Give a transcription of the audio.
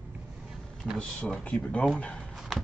Let's keep it going.